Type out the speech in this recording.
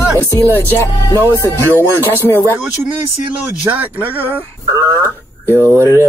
And see Lil Jack, no, it's a Yo, wait. Catch me a rap. Hey, what you mean, see Lil Jack, nigga? Hello? Yo, what it is?